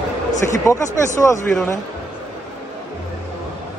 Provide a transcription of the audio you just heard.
Isso aqui poucas pessoas viram, né?